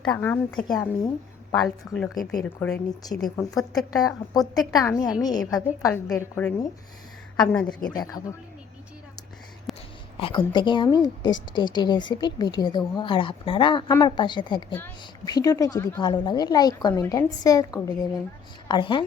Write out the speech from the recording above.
আম থেকে আমি পাল্পগুলোকে বের করে নিচ্ছি। দেখুন, প্রত্যেকটা প্রত্যেকটা আমি এভাবে পাল্প বের করে নিয়ে আপনাদেরকে দেখাবো। এখন থেকে আমি টেস্টি টেস্টি রেসিপির ভিডিও দেবো, আর আপনারা আমার পাশে থাকবেন। ভিডিওটা যদি ভালো লাগে like, comment and share করে দেবেন। আর হ্যাঁ।